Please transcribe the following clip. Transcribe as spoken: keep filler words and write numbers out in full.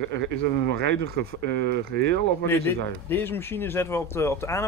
Is dat een rijdend ge- eh, geheel of wat is Nee, dit- het eigenlijk? Deze machine zetten we op de, op de.